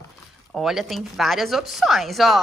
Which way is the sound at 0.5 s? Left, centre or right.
Centre.